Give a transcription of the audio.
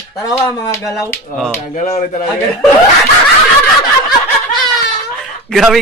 Tanawa mga galaw. Oh, galaw rin talaga. Grabe.